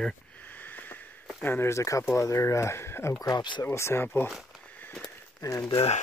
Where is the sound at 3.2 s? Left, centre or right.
Left.